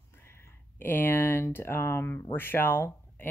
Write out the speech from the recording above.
And Rochelle.